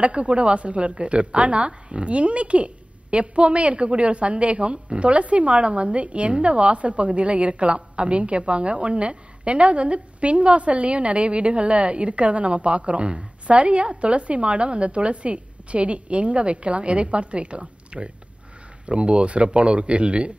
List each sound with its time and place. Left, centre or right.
0.0 s a woman's voice: right